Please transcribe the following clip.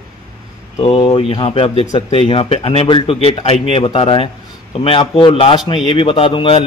तो यहाँ पे आप देख सकते हैं, यहाँ पे unable to get IMEI बता रहा है। तो मैं आपको लास्ट में ये भी बता दूंगा।